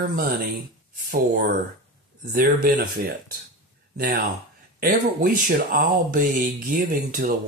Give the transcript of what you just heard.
Money for their benefit. Now, we should all be giving to the